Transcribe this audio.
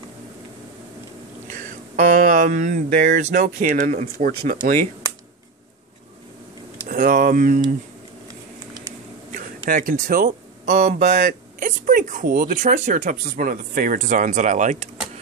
There's no cannon, unfortunately. Head can tilt, but it's pretty cool. The Triceratops is one of the favorite designs that I liked.